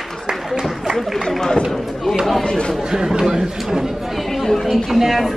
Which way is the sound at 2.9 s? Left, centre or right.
Centre.